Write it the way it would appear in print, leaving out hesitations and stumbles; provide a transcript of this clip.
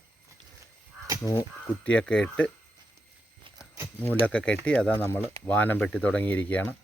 കുറ്റിയൊക്കെ ഇട്ട് നൂലൊക്കെ കെട്ടി അതാ നമ്മൾ വാനം വെട്ടി തുടങ്ങിയിരിക്കുകയാണ്.